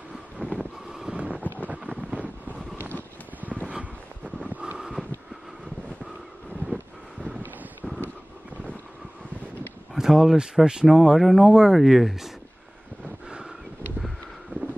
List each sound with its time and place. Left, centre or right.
0.4 s vehicle: left
1.1 s vehicle: right
4.5 s vehicle: right
9.9 s speech: centre